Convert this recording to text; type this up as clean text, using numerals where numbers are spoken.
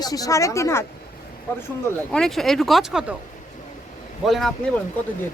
3.5 হাত। কত সুন্দর লাগে। অনেক। এর গজ কত? বলেন, আপনি বলেন কত দিয়ে।